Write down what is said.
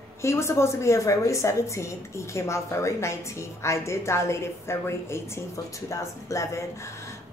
He was supposed to be here February 17th. He came out February 19th. I did dilate it February 18th of 2011.